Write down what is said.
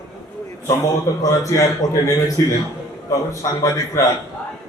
সম্ভবত করাচি এয়ারপোর্টে নেমেছিলেন, তখন সাংবাদিকরা।